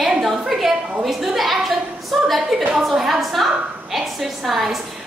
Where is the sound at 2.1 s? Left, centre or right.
Centre.